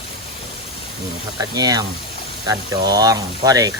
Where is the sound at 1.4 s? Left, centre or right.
Centre.